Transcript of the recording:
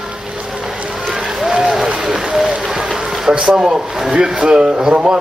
Так само від громади.